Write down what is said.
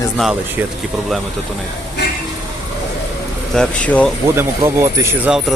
Не знали, що є такі проблеми тут у них. Так що будемо пробувати ще завтра.